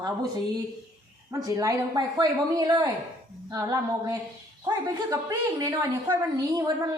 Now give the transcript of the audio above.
เขาผู้สี มันสิไหลลงไปค่อยบ่มีเลยอ้าวลามกไงค่อยไปคือกับปิ้งน้อยๆนี่ค่อยมันหนีเบิดมัน